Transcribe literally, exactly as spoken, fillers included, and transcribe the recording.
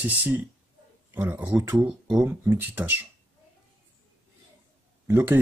Ici, voilà, retour, home, multitâche. Localisation.